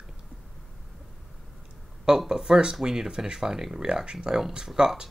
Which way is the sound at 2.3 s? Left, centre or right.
Centre.